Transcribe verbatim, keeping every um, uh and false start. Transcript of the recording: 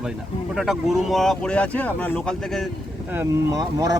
পারি না। ওটা একটা গরু মরা পড়ে আছে, আপনার লোকাল থেকে আহ, ম- মরার।